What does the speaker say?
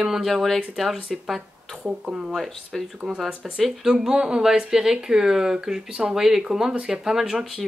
Mondial Relay, etc. Je sais pas trop comment, ouais, je sais pas du tout comment ça va se passer. Donc bon, on va espérer que je puisse envoyer les commandes parce qu'il y a pas mal de gens qui